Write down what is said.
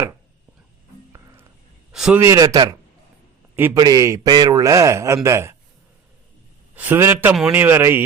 சுவிரதர் இப்படி பெயருள்ள அந்த சுவிரத்த முனிவரை